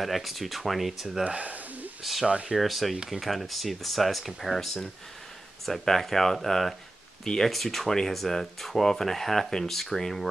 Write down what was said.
X220 to the shot here so you can kind of see the size comparison. As I back out, the X220 has a 12.5 inch screen,